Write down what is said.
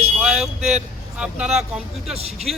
সহায়কদের আপনারা কম্পিউটার শিখিয়ে।